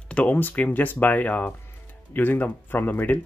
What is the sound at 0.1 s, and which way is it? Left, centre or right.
Speech, centre.